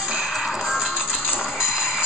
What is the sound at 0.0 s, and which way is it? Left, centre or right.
Music, centre.